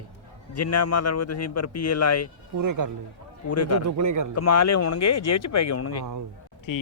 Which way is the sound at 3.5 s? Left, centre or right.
Left.